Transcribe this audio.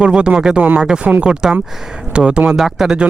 করবো তোমাকে, তোমার মাকে ফোন করতাম, তো তোমার ডাক্তারের জন্য।